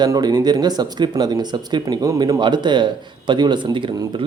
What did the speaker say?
சேனலோட இணைந்திருங்க. சப்ஸ்கிரைப் பண்ணாதீங்க, சப்ஸ்கிரைப் பண்ணிக்கோங்க. மீண்டும் அடுத்த பதிவில் சந்திக்கிற நண்பர்களே.